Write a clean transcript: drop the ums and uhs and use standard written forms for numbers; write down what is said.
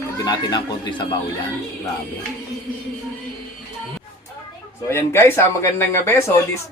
Lagyan natin ng konti sabaw yan. Grabe. So ayan guys, magandang gabi. So this